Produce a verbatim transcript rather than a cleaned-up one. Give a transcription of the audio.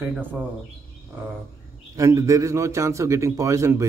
Kind of a uh, And there is no chance of getting poisoned by.